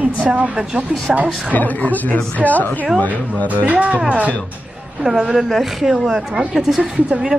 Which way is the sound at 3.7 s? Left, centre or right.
Right.